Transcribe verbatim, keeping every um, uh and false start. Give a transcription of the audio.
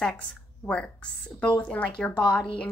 Sex works, both in like your body and